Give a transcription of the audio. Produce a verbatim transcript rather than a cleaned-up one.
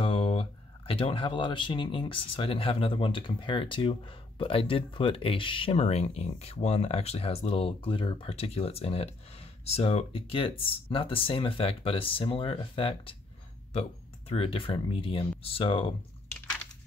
So I don't have a lot of sheening inks, so I didn't have another one to compare it to, but I did put a shimmering ink, one that actually has little glitter particulates in it. So it gets not the same effect, but a similar effect, but through a different medium. So.